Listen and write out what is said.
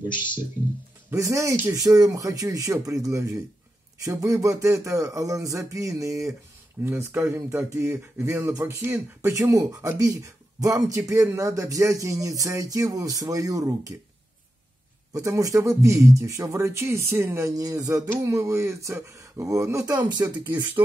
Большей степени. Вы знаете, что я вам хочу еще предложить? Чтобы вы вот это оланзапин и, скажем так, и венлафаксин. Почему? Вам теперь надо взять инициативу в свои руки. Потому что вы видите, что врачи сильно не задумываются. Вот. Но там все-таки что?